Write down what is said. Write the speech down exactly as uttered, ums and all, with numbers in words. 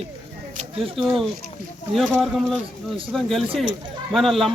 Next నియోజకవర్గంలో సుతం గెలిచి మన.